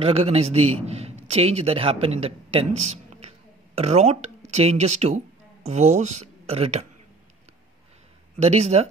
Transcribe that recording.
Recognize the change that happened in the tense. Wrote changes to was written. That is the